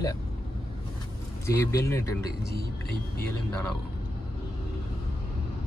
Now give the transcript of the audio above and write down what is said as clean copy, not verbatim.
ഇല്ല, JBL ഇട്ടുണ്ട്. GIPL എന്താണാവോ?